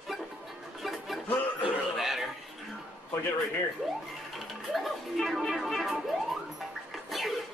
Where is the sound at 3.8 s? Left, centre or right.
Centre.